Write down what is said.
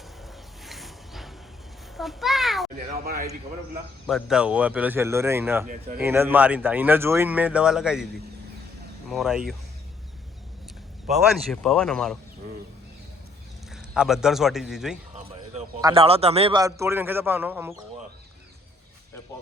પપ્પા. બધા હોય, પેલો છેલ્લો રે, એને જ મારીને તા એને જોઈને મેં દવા લગાવી દીધી. મોર આવી ગયો. પવન છે, પવન અમારો. આ બધાને સોટી દીધી જોઈ. આ ડાળો તમે તોડી નાખે તો પાનો અમુક.